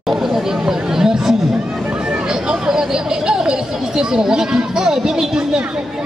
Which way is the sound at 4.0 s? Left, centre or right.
Centre.